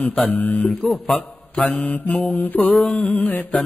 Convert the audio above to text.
Tình của Phật thần muôn phương.